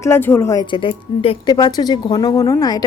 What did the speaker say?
পাতলা ঝোল হয়েছে, দেখতে পাচ্ছ যে ঘন ঘন না, এটা।